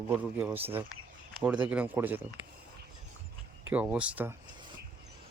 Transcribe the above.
গরুর কী অবস্থা দেখো, গরুতে কিরকম করেছে দেখো, কী অবস্থা।